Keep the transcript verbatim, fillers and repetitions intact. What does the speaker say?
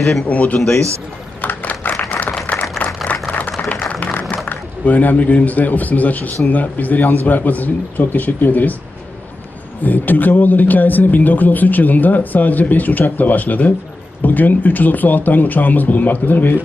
Umudundayız. Bu önemli günümüzde ofisimiz açılışında bizleri yalnız bırakmadığınız için çok teşekkür ederiz. Türk Hava Yolları hikayesini bin dokuz yüz otuz üç yılında sadece beş uçakla başladı. Bugün üç yüz otuz altı tane uçağımız bulunmaktadır ve